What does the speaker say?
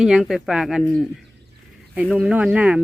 ยังไปฝากอัน ไอ้หนุ่มนอนหน้า